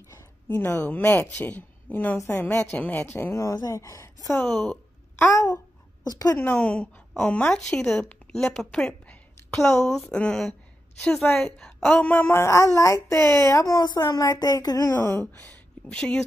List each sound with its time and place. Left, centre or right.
0.1 s a sound: left
0.7 s a woman's voice: centre
1.1 s a woman's voice: left
4.4 s a woman's voice: centre
6.0 s speech: left
6.3 s a woman's voice: left
8.3 s a sound: centre
9.6 s a woman's voice: centre
12.0 s speech: left
15.9 s a woman's voice: centre